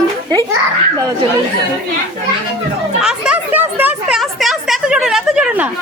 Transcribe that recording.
এই দাদা চলে এসেছে। আস্তে আস্তে আস্তে আস্তে আস্তে আস্তে, এত জোরে না, এত জোরে না।